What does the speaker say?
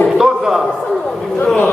Хто за?